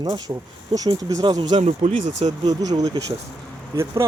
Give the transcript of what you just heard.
Нашого, то, що він тобі зразу в землю полізе, це буде дуже велике щастя. Як правило,